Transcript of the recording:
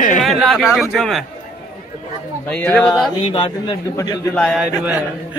लाख की गिनतियों में। भैया नहीं बात है, लड्डू पट्टू जो लाया है।